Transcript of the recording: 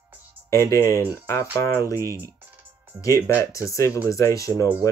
And then I finally get back to civilization.